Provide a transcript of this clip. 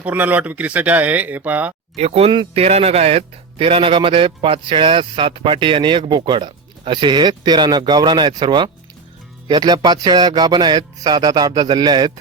पूर्ण लॉट विक्रीसाठी आहे. हे पहा, एकूण 13 नग आहेत. 13 नगामध्ये 5 शेळ्या, 7 पाटी आणि एक बोकड असे हे 13 नग गावरान आहेत सर्व. यातल्या 5 शेळ्या गाभण आहेत, 6 दात 8 दात झालेल्या आहेत.